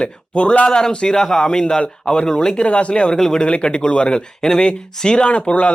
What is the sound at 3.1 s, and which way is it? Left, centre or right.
Speech, centre.